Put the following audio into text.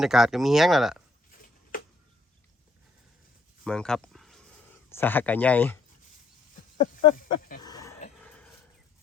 รยากาศก็มีแฮงแล้วล่ะ เมืองครับ สากะใหญ่